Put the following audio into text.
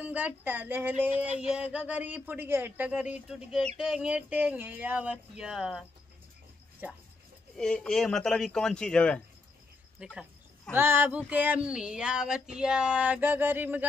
गट्टा लेहले ये गगरी फुट गए टगरी टूट गए टेंगे टेंगे आवतिया। चा। ए मतलब ई कौन चीज हवे? देखा, बाबू के अम्मी आवतिया गगरी में।